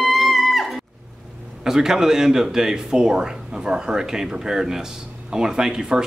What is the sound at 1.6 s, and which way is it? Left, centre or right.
Speech, centre.